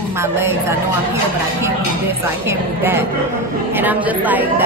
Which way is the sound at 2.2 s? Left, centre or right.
Centre.